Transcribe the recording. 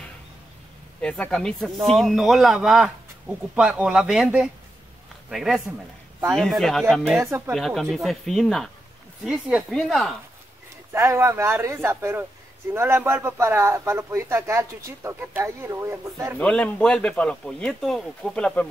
Esa camisa, no, si no la va a ocupar o la vende, regrésemela. Sí, si esa camisa es fina. Sí, sí es fina. ¿Sabes, Juan? Me da risa, pero si no la envuelvo para los pollitos acá, el chuchito que está allí, lo voy a envolver. Si no la envuelve para los pollitos, ocúpela para.